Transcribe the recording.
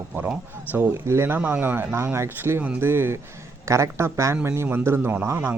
போகிறோம். ஸோ இல்லைன்னா நாங்கள் ஆக்சுவலி வந்து கரெக்டாக பிளான் பண்ணி வந்திருந்தோன்னா நாங்கள்.